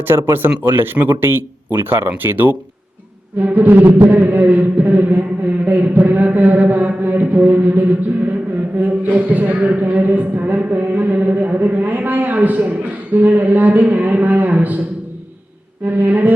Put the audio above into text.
Chairperson O Lakshmikutty ഉദ്ഘാടനം ചെയ്തു. ഞങ്ങൾക്കൊരു ഇരിപ്പിടമില്ല, ഇരിപ്പിടമില്ല. ഞങ്ങളുടെ ഇരിപ്പിടങ്ങളൊക്കെ ഓരോ ഭാഗത്തായിട്ട് പോയി കൊണ്ടിരിക്കുകയാണ്. ഞങ്ങൾക്ക് ഒത്തുചേർന്നിരിക്കാനൊരു സ്ഥലം വേണം എന്നുള്ളത് അവരുടെ ന്യായമായ ആവശ്യമാണ്, നിങ്ങളുടെ എല്ലാവരുടെയും ന്യായമായ ആവശ്യം. ഞാനത്.